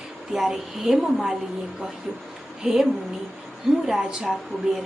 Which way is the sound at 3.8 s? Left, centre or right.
Centre.